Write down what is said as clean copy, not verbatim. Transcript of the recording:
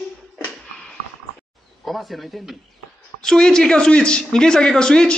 Como assim? Não entendi. Switch, o que é o switch? Ninguém sabe o que é o switch?